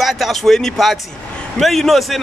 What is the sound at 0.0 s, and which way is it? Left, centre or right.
Speech, centre.